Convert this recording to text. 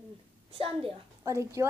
Sådan der. Og det gjorde.